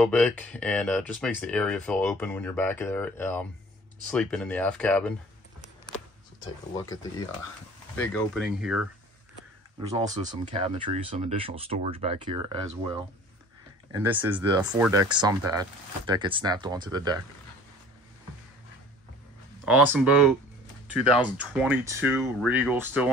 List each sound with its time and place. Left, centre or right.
0.0 s speech: centre
6.7 s speech: centre
9.8 s speech: centre
14.0 s speech: centre
19.6 s speech: centre
21.5 s speech: centre